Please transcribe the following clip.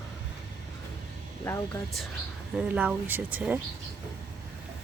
লাউ গাছ, লাউ এসেছে।